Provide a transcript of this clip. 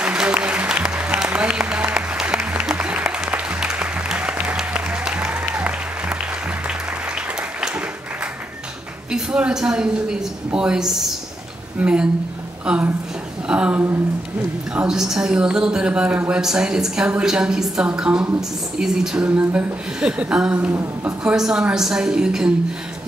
The building, lighting guy. Before I tell you who these boys, men, are, I'll just tell you a little bit about our website. It's cowboyjunkies.com, which is easy to remember. Of course, on our site you can